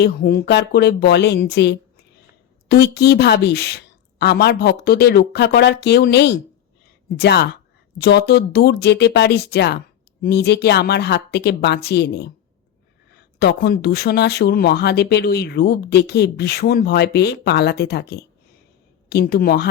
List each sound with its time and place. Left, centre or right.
0.0 s speech: left
13.4 s speech: left